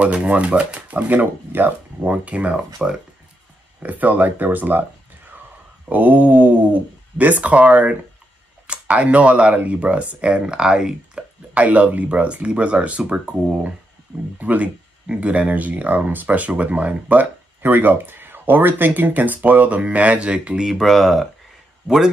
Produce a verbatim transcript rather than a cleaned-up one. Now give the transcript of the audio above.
Than one, but I'm gonna, yep, one came out, but it felt like there was a lot. Oh, this card, I know a lot of Libras, and I, I love Libras. Libras are super cool, really good energy, um, especially with mine. But here we go. Overthinking can spoil the magic, Libra. Wouldn't